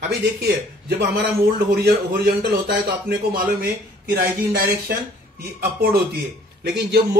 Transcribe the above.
अभी देखिए, जब हमारा मोल्ड हॉरिजॉन्टल होता है तो अपने को मालूम है कि राइजिंग डायरेक्शन ये अपवर्ड होती है, लेकिन जब।